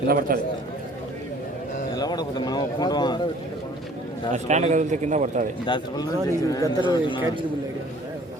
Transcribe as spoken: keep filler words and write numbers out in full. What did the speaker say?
కింద పడుతుంది. ఎలా పడకపోతే మనం ఒప్పుకుంటాం. ఆ స్టాండ్ కదిలితే కింద పడుతుంది. దాచపల్లి నుంచి.